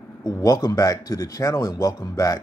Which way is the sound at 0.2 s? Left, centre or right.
Left.